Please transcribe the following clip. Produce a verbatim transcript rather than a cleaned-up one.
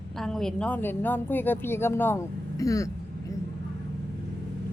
นั่งเล่นนอนเล่นนอนคุยกับพี่กับน้อง